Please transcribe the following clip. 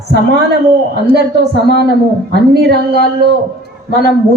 సమానము, అందరితో సమానము, అన్ని రంగాల్లో మనం.